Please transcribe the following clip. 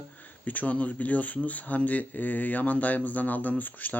Birçoğunuz biliyorsunuz. Hamdi Yaman dayımızdan aldığımız kuşlar.